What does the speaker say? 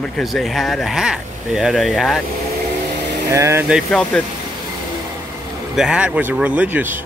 Because they had a hat. They had a hat, and they felt that the hat was a religious